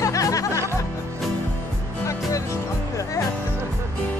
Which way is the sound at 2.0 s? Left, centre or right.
Left.